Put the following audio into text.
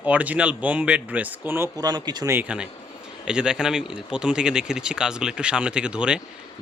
Original Bombay dress, কোনো পুরানো কিছু নেই এখানে। এই যে দেখেন, আমি প্রথম থেকে দেখিয়ে দিচ্ছি কাজগুলো একটু সামনে থেকে ধরে।